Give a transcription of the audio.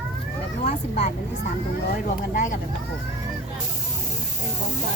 แบบนู้น50 บาทแบบนี้3ถุง100รวมกันได้กับแบบประกบ เป็นของ